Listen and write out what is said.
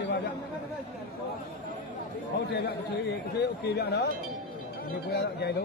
ပါဗျ။ဟုတ်တယ်ဗျ။ကထွေးကထွေးโอเคဗျနော်။ဒီပွဲကတော့အကြိုင်လုံး။